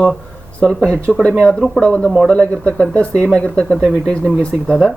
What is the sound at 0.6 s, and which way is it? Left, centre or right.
Speech, centre.